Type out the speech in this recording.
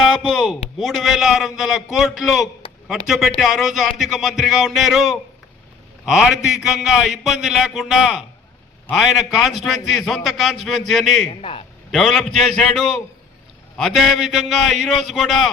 దాదాపు 3,600 కోట్లు ఖర్చు పెట్టి ఆ రోజు ఆర్థిక మంత్రిగా ఉన్నారు. ఆర్థికంగా ఇబ్బంది లేకుండా ఆయన కాన్స్టిట్యుయెన్సీ, సొంత కాన్స్టిట్యుయెన్సీ అని డెవలప్ చేశాడు. అదే విధంగా ఈరోజు కూడా.